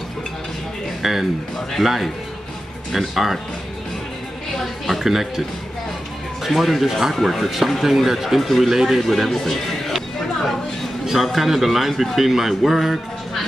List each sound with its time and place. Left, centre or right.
1.0 s speech: centre
4.6 s speech: centre
6.4 s speech: centre
11.2 s speech: centre